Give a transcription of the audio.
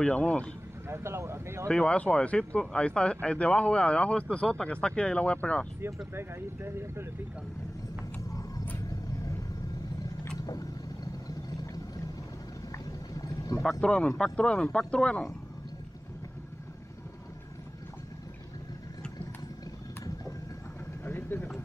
Vámonos. Sí, va suavecito. Ahí está, ahí debajo, vea, debajo de este sota que está aquí, ahí la voy a pegar. Siempre pega ahí, usted siempre le pica. Impacto trueno, impacto trueno, impacto trueno.